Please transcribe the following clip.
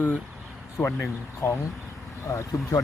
ส่วนหนึ่งของ ชุมชน